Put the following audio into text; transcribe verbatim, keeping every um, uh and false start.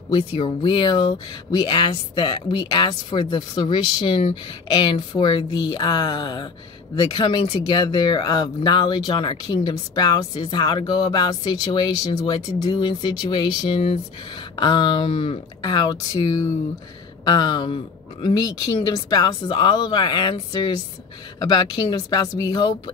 With your will. We ask that we ask for the flourishing and for the uh the coming together of knowledge on our kingdom spouses, how to go about situations, what to do in situations, um, how to um, meet kingdom spouses, all of our answers about kingdom spouses. We hope.